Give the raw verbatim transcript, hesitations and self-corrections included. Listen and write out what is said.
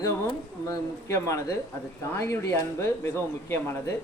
மிகவும் ம- முக்கியமானது. அது தாயினுடைய அன்பு மிகவும் முக்கியமானது.